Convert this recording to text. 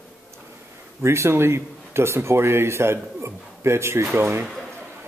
Recently, Dustin Poirier's had a bad streak going.